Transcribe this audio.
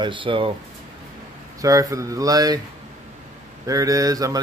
So sorry for the delay. There it is. I'm going